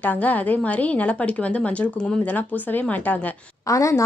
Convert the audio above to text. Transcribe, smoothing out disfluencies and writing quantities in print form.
அதே மாதிரி நிலப்படிக்கு வந்து மஞ்சள் குங்குமம் இதெல்லாம் பூசவே மாட்டாங்க. ஆனால்